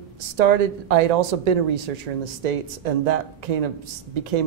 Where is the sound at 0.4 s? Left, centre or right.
Right.